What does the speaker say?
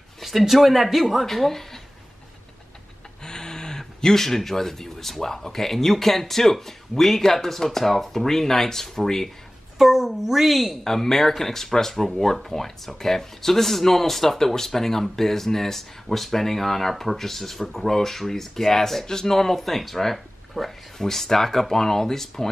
Just enjoying that view, huh, girl? You should enjoy the view as well, okay? And you can too. We got this hotel 3 nights free. Free! American Express reward points, okay? So this is normal stuff that we're spending on business, we're spending on our purchases for groceries, gas, just normal things, right? Correct. We stock up on all these points.